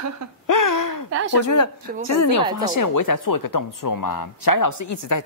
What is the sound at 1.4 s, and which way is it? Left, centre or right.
A woman's voice, left.